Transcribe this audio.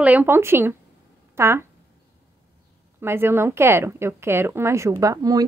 Pulei um pontinho, tá? Mas eu não quero, eu quero uma juba muito.